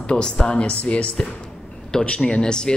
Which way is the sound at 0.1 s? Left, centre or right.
Left.